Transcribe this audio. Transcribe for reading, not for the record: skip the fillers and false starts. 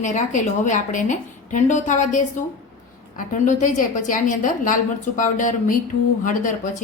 રાખેલો. હવે આપણે એને ઠંડો થવા દેશું. આ ઠંડો થઈ જાય પછી આની અંદર લાલ મરચું પાવડર, મીઠું, હળદર પછી.